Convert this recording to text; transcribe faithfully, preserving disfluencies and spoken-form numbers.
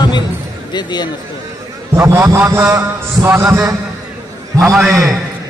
दे दिया उसको। तो बहुत बहुत स्वागत है हमारे।